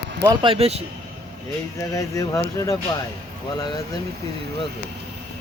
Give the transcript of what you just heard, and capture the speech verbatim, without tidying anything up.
বল পাই বেশি। এই জায়গায় যে ভরসাটা পায়, কলা গাছ আমি তিরিশ বছর।